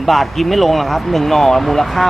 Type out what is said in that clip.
บาทกินไม่ลงหรอกครับหนึ่งหน่อมูลค่า